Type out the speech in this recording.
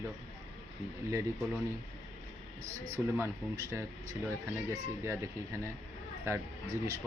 Lady colony, Suleman homestay ছিল, এখানে গেছি, গিয়া দেখি এখানে তার জিনিসপত্র।